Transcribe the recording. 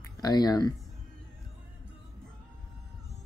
I am.